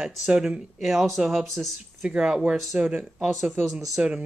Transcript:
Sodium, it also helps us figure out where sodium, also fills in the sodium.